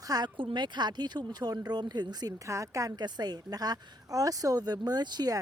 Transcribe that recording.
ค้าคุณแม่ค้าที่ชุมชนรวมถึงสินค้าการเกษตรนะคะ Also the merchant.